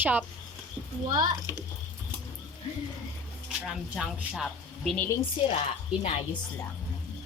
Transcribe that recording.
Shop. What? From junk shop. Biniling sira, inayos lang.